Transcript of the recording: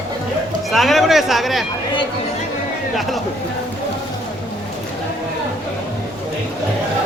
सागऱ्या कुठे आहे? सागऱ्या.